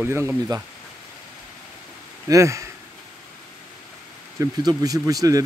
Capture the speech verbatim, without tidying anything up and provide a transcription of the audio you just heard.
올리는 겁니다. 예. 지금 비도 부실부실 내리.